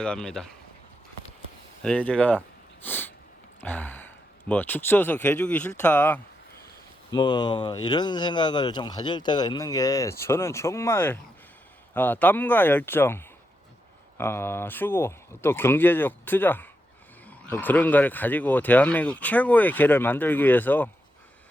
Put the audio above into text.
갑니다. 네, 제가 뭐 죽어서 개죽이 싫다 뭐 이런 생각을 좀 가질 때가 있는 게, 저는 정말 땀과 열정, 수고, 또 경제적 투자 그런 걸 가지고 대한민국 최고의 개를 만들기 위해서.